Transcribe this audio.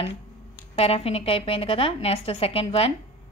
పారాఫినిక్ అయిపోయింది కదా. Next second one.